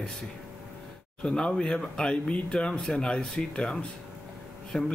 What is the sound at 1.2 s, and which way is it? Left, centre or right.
Speech, centre.